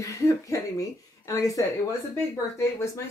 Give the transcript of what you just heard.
Ended up getting me. And like I said, it was a big birthday. It was my